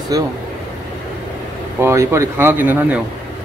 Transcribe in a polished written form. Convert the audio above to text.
와, 이빨이 강하기는 하네요.